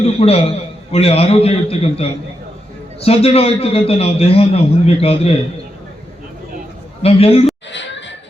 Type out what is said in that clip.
ಕೂಡ ಒಳ್ಳೆ ಆರೋಗ್ಯ ಇರ್ತಕ್ಕಂಥ, ಸದೃಢವಾಗಿರ್ತಕ್ಕಂಥ ನಾವು ದೇಹನ ಹೊಂದಬೇಕಾದ್ರೆ ನಾವೆಲ್ಲರೂ.